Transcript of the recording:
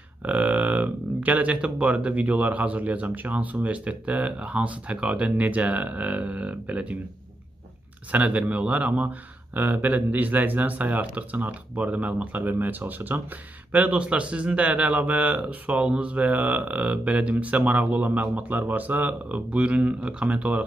Gələcəkdə bu barədə videolar hazırlayacağam ki, hansı universitetdə hansı təqaüdə necə belə deyim, sənəd vermək olar, amma belə deyim də izləyicilərin sayı artdıqca artıq bu barədə məlumatlar verməyə çalışacağam. Belə dostlar, sizin də əgər əlavə sualınız və ya belə deyim, sizə maraqlı olan məlumatlar varsa, buyurun komment olaraq.